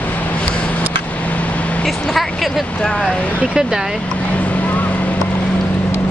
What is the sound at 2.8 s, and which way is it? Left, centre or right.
Speech, centre.